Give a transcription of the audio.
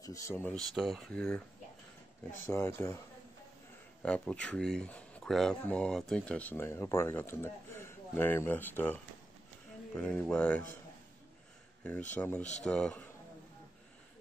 Just some of the stuff here inside the Appletree Craft Mall. I think that's the name. I probably got the name messed up. But anyways, here's some of the stuff.